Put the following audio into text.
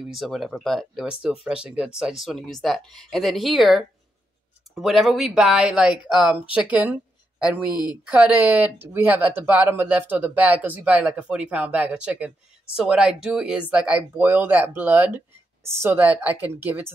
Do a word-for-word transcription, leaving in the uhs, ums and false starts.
Or whatever, but they were still fresh and good. So I just want to use that. And then here, whatever we buy, like um, chicken, and we cut it, we have at the bottom or left of the bag, because we buy like a forty pound bag of chicken. So what I do is like I boil that blood so that I can give it to